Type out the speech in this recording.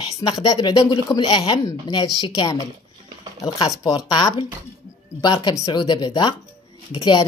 حسنا خدات بعدا نقول لكم الأهم من هذا الشيء كامل، لقات portable باركه مسعوده بعدا. قلت لها.